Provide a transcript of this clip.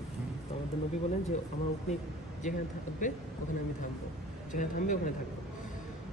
তো আমাদের নবী বলেন যে আমার উটনি যেখানে থাকবে ওখানে আমি থামবো, যেখানে থামবে ওখানে থাকবো।